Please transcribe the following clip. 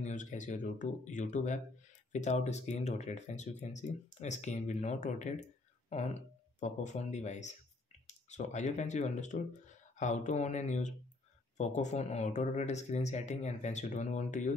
Use guys your YouTube app without screen rotate. Friends, you can see screen will not rotate on Pocophone device. So I hope friends you understood how to on and use Pocophone auto rotate screen setting, and friends you don't want to use.